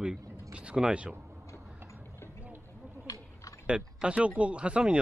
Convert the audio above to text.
きつくないでしょ。多少こう、ハサミに。